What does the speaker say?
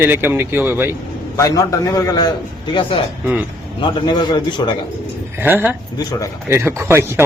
চাইলে কেমনি কি হবে ভাই? ভাই, নটটা নেবার গেলে, ঠিক আছে, নটটা নেবার গেলে 200 টাকা। হ্যাঁ হ্যাঁ, 200 টাকা। এটা কয় কি?